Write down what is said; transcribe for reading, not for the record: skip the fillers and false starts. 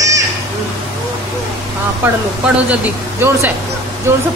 हाँ पढ़ लो, पढ़ो जल्दी, जोर से जोर से।